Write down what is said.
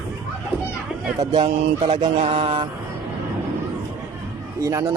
Ay tadyang talagang inano.